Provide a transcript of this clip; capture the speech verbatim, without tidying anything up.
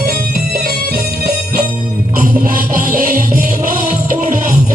अंगात आलं या देवा पुढं.